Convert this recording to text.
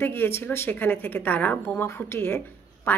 গিয়েছিল, সেখানে থেকে তারা বোমা ফুটিয়ে।